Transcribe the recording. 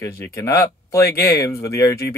Because you cannot play games with the RGB